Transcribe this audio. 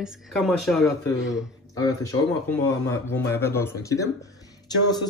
Cam așa arată shawarma. Acum vom mai avea doar să o închidem. Ce vreau să